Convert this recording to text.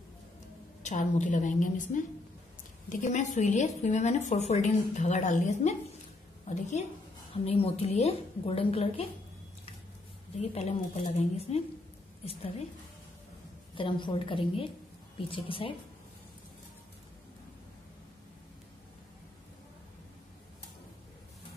4 मोती लगाएंगे हम इसमें। देखिए मैंने सुई ली है, सुई में मैंने 4 फोल्डिंग धागा डाल दिया इसमें। और देखिए हमने ये मोती लिए गोल्डन कलर के। देखिए पहले हम ऊपर लगाएंगे इसमें इस तरह, फिर हम फोल्ड करेंगे पीछे की साइड।